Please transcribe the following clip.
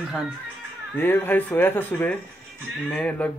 खान। ये भाई सोया था सुबह, मैं।